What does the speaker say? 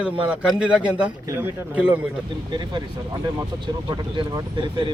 మన కంది దాకా ఎంత kilometre? Periphery sir, అంటే మొత్తం చెరువు ప్రొటెక్ట్ చేయాలి కాబట్టి పెరిఫెరీ.